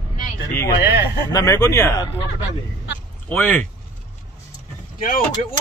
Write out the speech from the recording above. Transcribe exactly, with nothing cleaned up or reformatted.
ठीक है ना, मेरे को नहीं आया। ओए क्या हो गया?